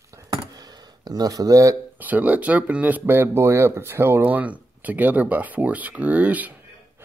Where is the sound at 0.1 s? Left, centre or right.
Right.